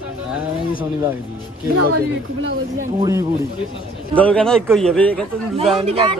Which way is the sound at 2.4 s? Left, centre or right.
Right.